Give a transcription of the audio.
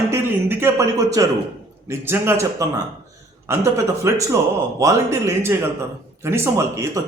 వాలంటీర్లు ఇందుకే పనికొచ్చారు. నిజంగా చెప్తున్నా, అంత పెద్ద ఫ్లడ్స్లో వాలంటీర్లు ఏం చేయగలుగుతారు? కనీసం వాళ్ళకి ఈత.